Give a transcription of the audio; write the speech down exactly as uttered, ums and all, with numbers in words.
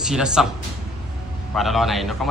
Đã xong. Và đo này nó có.